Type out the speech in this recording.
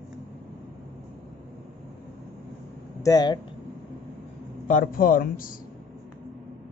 That performs.